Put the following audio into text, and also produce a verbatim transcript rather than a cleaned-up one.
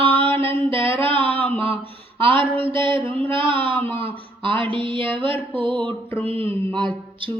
ஆனந்த ராமா அருள் தரும் ராமா அடியவர் போற்றும் அச்சு.